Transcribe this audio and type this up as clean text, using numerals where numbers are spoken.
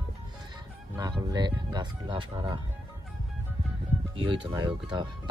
না করলে গাছগুলা আপনারা ইয়ে হইতো না, ওগুলা।